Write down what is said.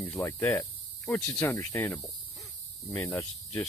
Like that, which it's understandable. I mean, that's just